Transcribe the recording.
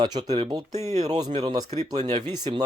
4 болти, розмір у нас кріплення 8 на